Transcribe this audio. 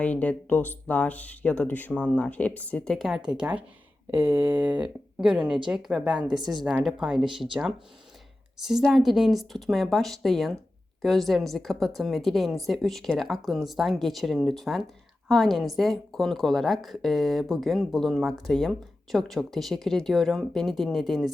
Aile, dostlar ya da düşmanlar hepsi teker teker görünecek ve ben de sizlerle paylaşacağım. Sizler dileğinizi tutmaya başlayın. Gözlerinizi kapatın ve dileğinizi 3 kere aklınızdan geçirin lütfen. Hanenize konuk olarak bugün bulunmaktayım. Çok çok teşekkür ediyorum. Beni dinlediğiniz